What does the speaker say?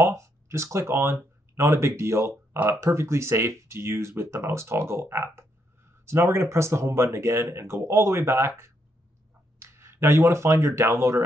Off, just click on, not a big deal, perfectly safe to use with the Mousetoggle app. So now we're going to press the home button again and go all the way back. Now you want to find your downloader